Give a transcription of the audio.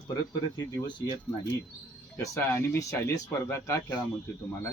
परत परत हे दिवस येत नाही. कसं आहे, आणि मी शालेय स्पर्धा का खेळा म्हणतोय तुम्हाला?